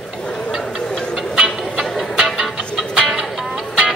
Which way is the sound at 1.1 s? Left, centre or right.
Centre.